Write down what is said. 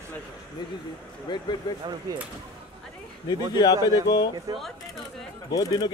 Nidhi ji, wait wait wait. Nidhi ji यहाँ पे देखो, बहुत दिनों।